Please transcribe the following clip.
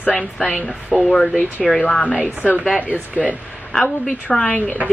Same thing for the cherry limeade, so that is good. I will be trying